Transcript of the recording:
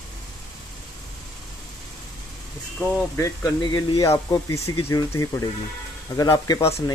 इसको अपडेट करने के लिए आपको पीसी की ज़रूरत ही पड़ेगी। अगर आपके पास नहीं।